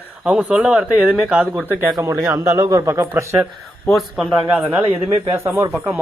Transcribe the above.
அவங்க சொல்ல வார்த்தை எதுவுமே காது கொடுத்து கேட்க முடியலைங்க. அந்த அளவுக்கு ஒரு பக்கம் ப்ரெஷர் போஸ்ட் பண்றாங்க. அதனால எதுவுமே பேசாம ஒரு பக்கம்.